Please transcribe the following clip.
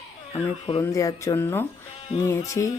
আমি ফোড়ন দেওয়ার জন্য নিয়েছি।